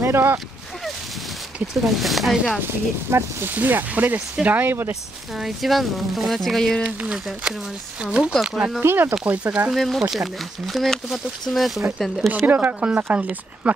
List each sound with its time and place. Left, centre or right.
0.0 s speech: right
1.7 s speech: centre
2.6 s speech: right
5.3 s speech: centre
6.8 s speech: centre
8.8 s speech: right
9.2 s speech: centre
9.8 s speech: centre
12.3 s speech: right